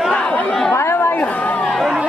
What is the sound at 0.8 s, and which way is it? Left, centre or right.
Chatter, left.